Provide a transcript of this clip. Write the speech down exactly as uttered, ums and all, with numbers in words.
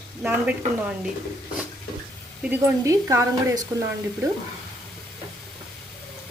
నానబెట్టుకుందాం అండి. ఇదిగోండి, కారం కూడా వేసుకుందాం అండి ఇప్పుడు.